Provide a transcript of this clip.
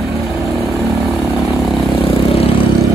(no speech)